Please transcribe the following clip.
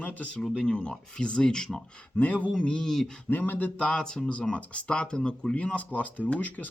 Людині в ноги. Фізично, не в умі, не медитаціями займатися. Стати на коліна, скласти ручки.